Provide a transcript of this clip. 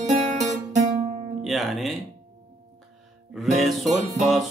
Yani re, sol, fa,